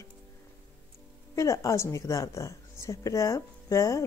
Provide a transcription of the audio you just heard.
Belə az miqdarda səpirəm və